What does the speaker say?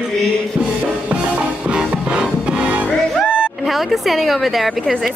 Angelica's standing over there because it's